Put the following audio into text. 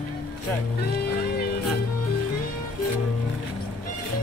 Okay.